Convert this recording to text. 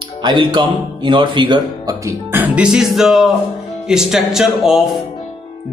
I will come in our figure. Okay, this is the structure of.